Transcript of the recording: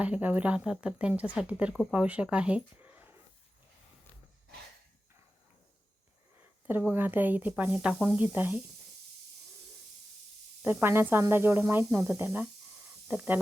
बाहेरगावी राहतात तर त्यांच्यासाठी तर खूप आवश्यक आहे. तर बघा आता इथे पाणी टाकून घेत आहे. तर पाण्याचा अंदाज एवढं माहीत नव्हतं त्याला, तर त्याला.